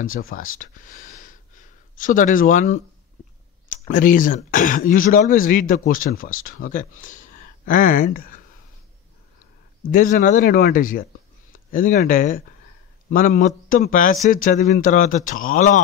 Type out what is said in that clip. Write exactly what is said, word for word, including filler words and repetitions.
Answer fast. So that is one reason you should always read the question first, okay? And there is another advantage here. ఎందుకంటే మనం మొత్తం passage చదివిన తర్వాత చాలా.